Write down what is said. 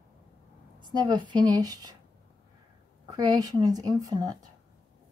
It's never finished. Creation is infinite.